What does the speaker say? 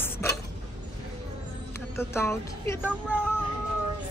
Got the donkey and the rose.